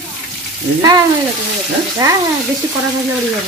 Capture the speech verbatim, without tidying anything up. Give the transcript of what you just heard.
হ্যাঁ হয়ে গেছে, হয়ে গেছে। হ্যাঁ হ্যাঁ, বেশি কড়া ভাজলে আবার হবে।